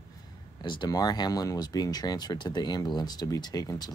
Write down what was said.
As Damar Hamlin was being transferred to the ambulance to be taken to